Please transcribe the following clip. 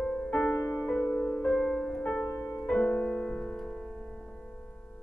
(no speech)